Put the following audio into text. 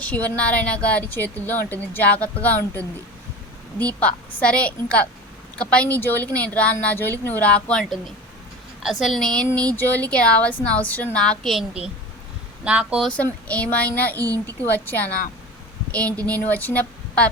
శివనారాయణ గారి చేతుల్లో ఉంటుంది, జాగ్రత్తగా ఉంటుంది. దీప సరే, ఇంకా ఇకపై నీ జోలికి నేను రాను, నా జోలికి నువ్వు రాకు అంటుంది. అసలు నేను నీ జోలికి రావాల్సిన అవసరం నాకేంటి? నా కోసం ఏమైనా ఈ ఇంటికి వచ్చానా ఏంటి? నేను వచ్చిన.